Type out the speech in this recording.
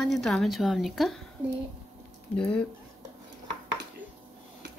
아니도 라면 좋아합니까? 네. 네.